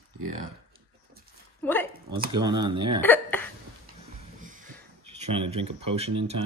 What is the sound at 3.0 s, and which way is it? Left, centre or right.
Hiccup, centre.